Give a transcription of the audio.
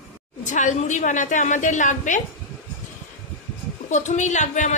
ঝালমুড়ি বানাতে আমাদের লাগবে, প্রথমেই লাগবে।